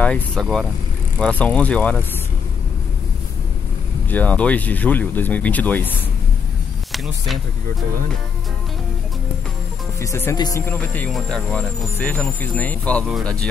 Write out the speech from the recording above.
Agora são 11 horas, dia 2 de julho de 2022. Aqui no centro aqui de Hortolândia, eu fiz 65,91 até agora, ou seja, não fiz nem o valor da diária.